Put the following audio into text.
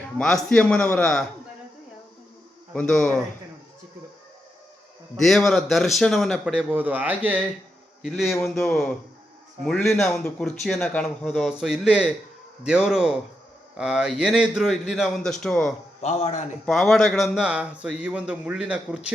ಮಾಸ್ತಿಯಮ್ಮನವರ ಒಂದು ದೇವರ ದರ್ಶನವನ್ನು ಪಡೆಯಬಹುದು. ಹಾಗೆ ಇಲ್ಲಿ ಒಂದು ಮುಳ್ಳಿನ ಒಂದು ಕುರ್ಚಿಯನ್ನು ಕಾಣಬಹುದು. ಸೊ ಇಲ್ಲಿ ದೇವರು ಏನೇ ಇದ್ರೂ ಇಲ್ಲಿನ ಒಂದಷ್ಟು ಪಾವಾಡಗಳನ್ನು ಸೊ ಈ ಒಂದು ಮುಳ್ಳಿನ ಕುರ್ಚಿ.